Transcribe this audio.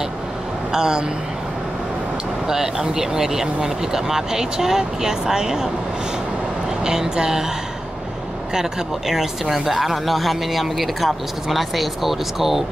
But I'm getting ready. I'm going to pick up my paycheck. Yes, I am. And got a couple errands to run, but I don't know how many I'm going to get accomplished, because when I say it's cold, it's cold.